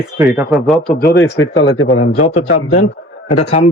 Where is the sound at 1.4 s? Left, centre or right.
Left.